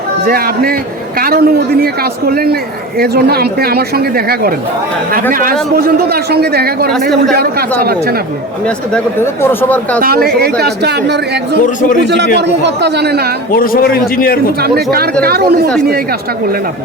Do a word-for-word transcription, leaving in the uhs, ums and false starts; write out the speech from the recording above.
যে আপনি কার অনুমতি নিয়ে কাজ করলেন, এজন্য আপনি আমার সঙ্গে দেখা করেন। আপনি আজ পর্যন্ত তার সঙ্গে দেখা করেন নাই, উল্টে আরো কাজ চালাচ্ছেন আপনি। আমি আজকে দেখা করতে হবে পৌরসভার কাজ। তাহলে এই কাজটা আপনার একজন উপজেলা পৌরসভার ইঞ্জিনিয়ার কর্মকর্তা জানে না, পৌরসভার ইঞ্জিনিয়ার কিন্তু আপনি কার কার অনুমতি নিয়ে এই কাজটা করলেন আপনি?